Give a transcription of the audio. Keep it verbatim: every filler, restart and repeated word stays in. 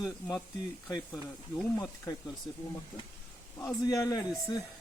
Maddi kayıplara, yoğun maddi kayıplara sebep olmakta. Bazı yerlerde ise